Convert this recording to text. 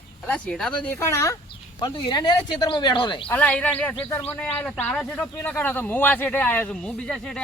અલા શેઠા તો દેખાણા, પણ તું હિરાની ખેતરમાં બેઠો છે. અલા હીરા ખેતરમાં નહીં આવેલો, તારા શેઠો પેલા કાઢો તો હું આ શેઠે આવ્યો છું, હું બીજા શેઠે.